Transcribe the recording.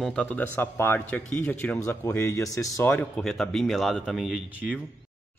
Montar toda essa parte aqui, já tiramos a correia de acessório, a correia tá bem melada também de aditivo.